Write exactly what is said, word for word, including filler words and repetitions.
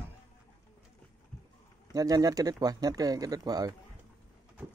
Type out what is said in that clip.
Nhét nhét nhét cái đít qua, nhét cái cái đít qua ừ.